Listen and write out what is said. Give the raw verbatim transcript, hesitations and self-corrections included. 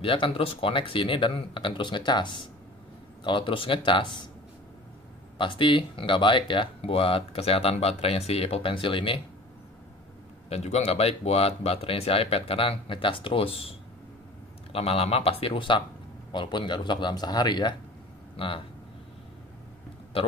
Dia akan terus connect sini dan akan terus ngecas. Kalau terus ngecas, pasti nggak baik ya buat kesehatan baterainya si Apple Pencil ini. Dan juga nggak baik buat baterainya si iPad karena ngecas terus. Lama-lama pasti rusak, walaupun nggak rusak dalam sehari ya. Nah,